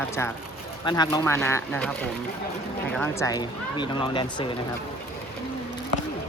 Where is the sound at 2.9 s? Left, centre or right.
Centre.